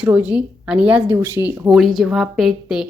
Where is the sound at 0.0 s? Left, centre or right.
Centre.